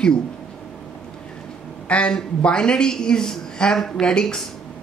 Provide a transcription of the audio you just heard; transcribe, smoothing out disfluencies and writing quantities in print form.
Q, and binary is have radix.